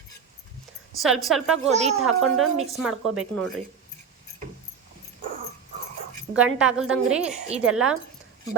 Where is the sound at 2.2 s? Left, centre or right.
Right.